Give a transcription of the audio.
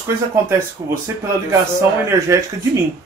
As coisas acontecem com você pela ligação energética de mim.